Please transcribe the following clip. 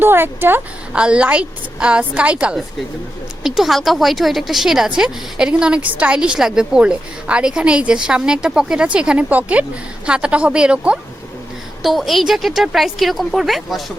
একটা light sky colour, একটু হালকা হোয়াইট হোয়াইট একটা শেড আছে। এটা কিন্তু অনেক স্টাইলিশ লাগবে পরলে। আর এখানে এই যে সামনে একটা পকেট আছে, এখানে পকেট, হাতাটা হবে এরকম। তো এই জ্যাকেটটার প্রাইস কিরকম পড়বে?